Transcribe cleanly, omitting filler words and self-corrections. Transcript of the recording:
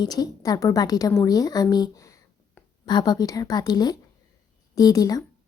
তারপর বাটিটা মুড়িয়ে আমি ভাপা পিঠার পাতিলে দিয়ে দিলাম।